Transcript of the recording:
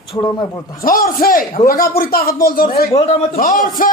छोड़ो, मैं बोलता। जोर से, अब लगा पूरी ताकत, बोल जोर से। बोल रहा मैं। जोर से।